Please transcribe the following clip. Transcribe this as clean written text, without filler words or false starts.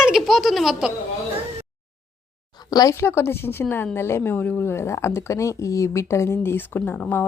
పోతుంది మొత్తం. లైఫ్లో కొన్ని చిన్న చిన్న అందాలే మెమొరబుల్ కదా, అందుకనే ఈ బిట్ అనేది నేను తీసుకున్నాను. మా.